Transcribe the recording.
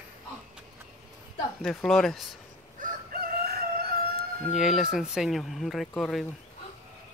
De flores. Y ahí les enseño un recorrido.